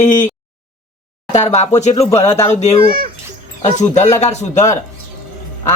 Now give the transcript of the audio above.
તાર બાપો કેટલું ભરે તારું દેવું અને સુધર લગાડ સુધર.